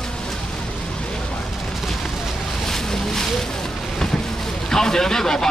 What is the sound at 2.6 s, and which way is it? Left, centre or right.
Boat, centre.